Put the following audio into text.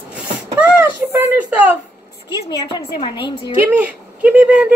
She burned herself. Excuse me, I'm trying to say my name's here. Give me a band-aid.